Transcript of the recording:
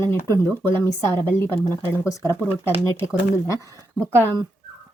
ನೆಟ್ಟುಂಡು. ಒಲ miss ಆವರ ಬಲ್ಲಿ ಪನ್ಪುನ ಕಾರಣಕ್ಕೋಸ್ಕರ ಪೂರ ಒಟ್ಟಾದ್ ನೆಟ್ಟೆ ಕೊರೊಂದುಲ್ಲೆ. ಬೊಕ್ಕ.